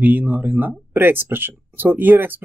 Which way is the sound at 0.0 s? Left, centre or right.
Right.